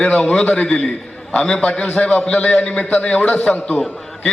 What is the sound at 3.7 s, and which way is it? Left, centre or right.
Speech, centre.